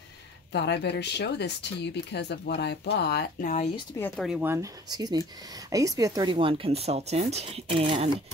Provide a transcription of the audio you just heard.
Thought I better show this to you because of what I bought. Now, I used to be a 31, excuse me, I used to be a 31 consultant, and